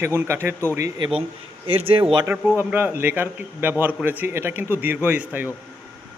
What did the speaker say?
সেগুন কাঠের তৈরি এবং এর যে ওয়াটারপ্রুফ আমরা লেকার ব্যবহার করেছি, এটা কিন্তু দীর্ঘস্থায়ী।